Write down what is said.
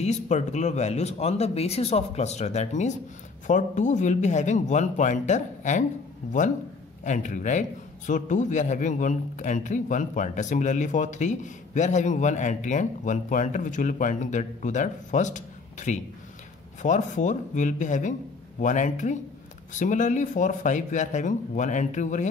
These particular values on the basis of cluster. That means for 2 we will be having one pointer and one entry, right? So 2 we are having one entry, one pointer. Similarly for 3 we are having one entry and one pointer, which will be pointing to that first 3. For 4 we will be having one entry. Similarly for 5 we are having one entry over here.